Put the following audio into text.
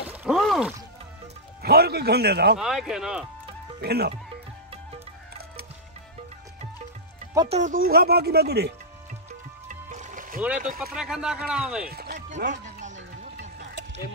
ہاں۔ ہر کوئی کھاندے دا۔ ہاں، کہ نا۔ ہے نا۔ پتر توں کھا، باقی میکوں ݙے۔ ہݨ توں پترے کھاندا کھڑا ہوویں۔ ہاں۔ اے۔